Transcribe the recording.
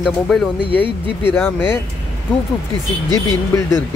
இந்த மொபைல் வந்து 8 GB RAM, 256 GB inbuilt இருக்குது.